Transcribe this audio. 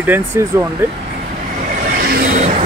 Residency സോണിൽ.